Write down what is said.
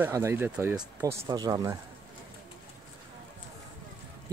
A na ile to jest postarzane.